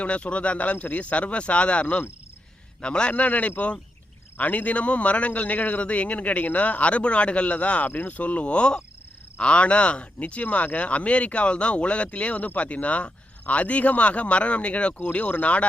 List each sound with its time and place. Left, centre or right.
0.0 s a man's voice: left
7.9 s a man's voice: left